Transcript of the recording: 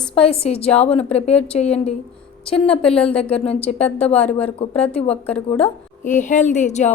Spicy జావను prepare చేయండి. చిన్న పిల్లల దగ్గర నుంచి పెద్దవారి వరకు ప్రతి ఒక్కరు కూడా ఈ హెల్దీ జావ.